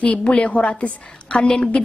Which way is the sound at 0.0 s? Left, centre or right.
Left.